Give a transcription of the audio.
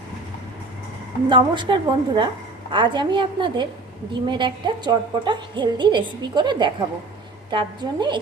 নমস্কার বন্ধুরা, আজ আমি আপনাদের ডিমের একটা চটপটা হেলদি রেসিপি করে দেখাবো। তার জন্য।